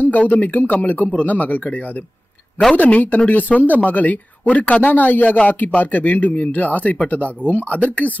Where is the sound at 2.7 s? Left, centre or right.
Left.